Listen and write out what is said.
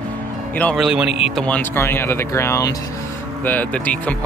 You don't really want to eat the ones growing out of the ground, the decomposed.